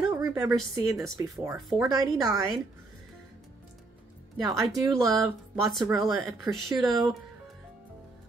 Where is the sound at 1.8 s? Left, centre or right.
Centre.